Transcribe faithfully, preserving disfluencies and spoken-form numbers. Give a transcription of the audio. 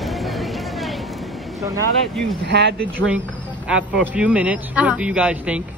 So now that you've had the drink for a few minutes, uh-huh. what do you guys think?